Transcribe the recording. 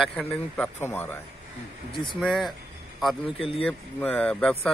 Handling platform आ रहा है, जिसमें आदमी के लिए व्यवसाय।